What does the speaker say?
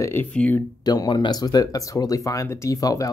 If you don't want to mess with it, that's totally fine. The default value